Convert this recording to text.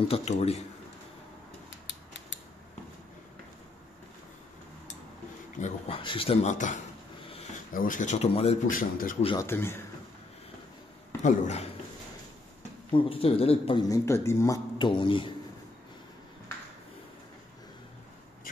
Contatori. Ecco qua, sistemata. Avevo schiacciato male il pulsante, scusatemi. Allora, come potete vedere il pavimento è di mattoni.